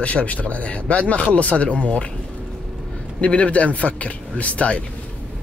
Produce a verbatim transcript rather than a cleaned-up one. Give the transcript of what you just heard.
الأشياء اللي بشتغل عليها. بعد ما اخلص هذه الأمور نبي نبدا نفكر ال style.